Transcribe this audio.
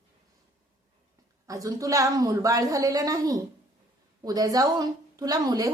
अजून तुला मूलबाळ झालेलं नाही. उद्या जाऊन तुला मुले.